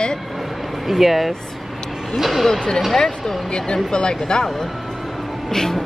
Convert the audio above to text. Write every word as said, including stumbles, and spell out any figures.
Yes. You can go to the hair store and get them for like a dollar.